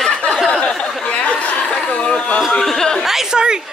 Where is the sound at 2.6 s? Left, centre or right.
Centre.